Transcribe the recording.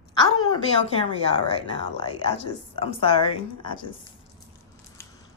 I don't want to be on camera, y'all, right now. Like, I'm sorry.